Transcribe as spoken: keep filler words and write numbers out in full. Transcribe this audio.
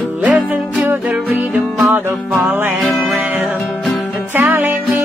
Listen to the rhythm of the falling rain, and telling me.